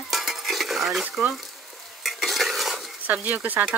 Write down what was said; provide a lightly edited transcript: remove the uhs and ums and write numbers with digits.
और इसको सब्जियों के साथ।